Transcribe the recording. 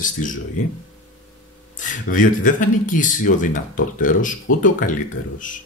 Στη ζωή, διότι δεν θα νικήσει ο δυνατότερος ούτε ο καλύτερος.